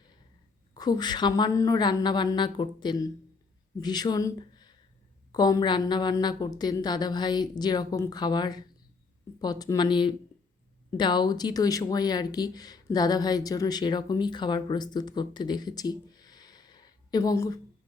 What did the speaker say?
খুব সামান্য রান্নাবান্না করতেন, ভীষণ কম রান্নাবান্না করতেন। দাদাভাই যেরকম খাবার মানে দেওয়া উচিত ওই সময়ে আর কি, দাদাভাইয়ের জন্য সেরকমই খাবার প্রস্তুত করতে দেখেছি। এবং।